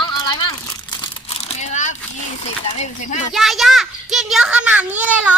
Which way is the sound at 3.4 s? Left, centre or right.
Centre.